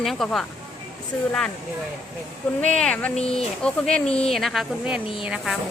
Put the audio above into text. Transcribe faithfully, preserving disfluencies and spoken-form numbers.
ยังก็พอ ซื้อร้าน คุณแม่มณีโอ้คุณแม่นีนะคะ คุณแม่นีนะคะ